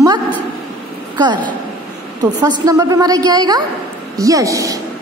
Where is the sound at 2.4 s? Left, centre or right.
Centre.